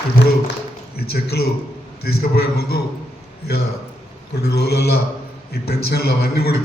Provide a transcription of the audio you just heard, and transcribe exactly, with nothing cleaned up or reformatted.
ఇప్పుడు ఈ చెక్కులు తీసుకుపోయే ముందు ఇక కొన్ని రోజులల్లా ఈ పెన్షన్లు అవన్నీ కూడా.